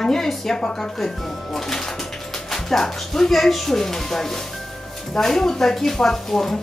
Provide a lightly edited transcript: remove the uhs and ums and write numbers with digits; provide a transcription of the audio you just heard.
Склоняюсь я пока к этому корму. Так, что я еще ему даю? Даю вот такие подкормки.